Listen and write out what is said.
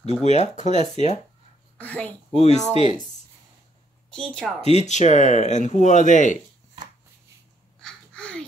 누구야? 클래스야? Who is this? Teacher. Teacher. And who are they?